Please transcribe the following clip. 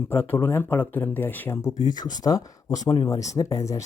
İmparatorluğun en parlak döneminde yaşayan bu büyük usta Osmanlı mimarisinde benzer.